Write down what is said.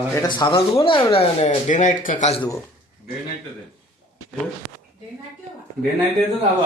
এটা সাদা দেবো না ডে নাইট কাজ দেবো? ডে নাইটে তো আবার।